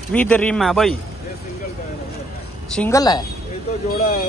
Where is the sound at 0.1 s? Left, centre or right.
Centre.